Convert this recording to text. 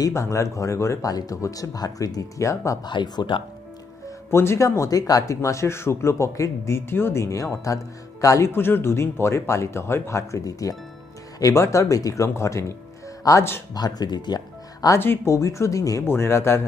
বাংলার ঘরে ঘরে পালিত হচ্ছে ভাতৃদ্বিতীয়া বা ভাইফোঁটা। পঞ্জিকা মতে কার্তিক মাসের শুক্লপক্ষের দ্বিতীয় দিনে অর্থাৎ কালী পুজোর দুদিন পরে পালিত হয় ভাতৃদ্বিতীয়া। এবার তার ব্যতিক্রম ঘটেনি। আজ ভাতৃদ্বিতীয়া। আজ এই পবিত্র দিনে বোনেরা তার